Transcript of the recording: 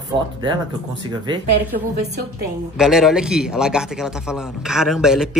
Foto dela que eu consiga ver? Pera que eu vou ver se eu tenho. Galera, olha aqui a lagarta que ela tá falando. Caramba, ela é